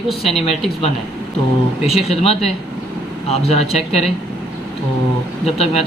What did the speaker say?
कुछ सिनेमैटिक्स बनाए तो पेश खिदमत है, आप ज़रा चेक करें। तो जब तक मैं।